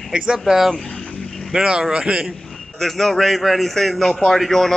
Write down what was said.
Except them. They're not running. There's no rave or anything, no party going on.